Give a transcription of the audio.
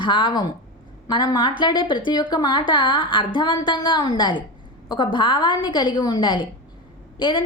భావము. మనం మాట్లాడే ప్రతి ఒక్క మాట అర్థవంతంగా ఉండాలి, ఒక భావాన్ని కలిగి ఉండాలి. లేదంటే.